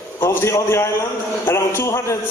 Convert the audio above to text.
On the island, around 200.